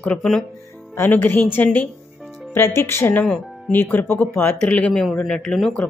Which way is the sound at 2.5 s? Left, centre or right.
Left.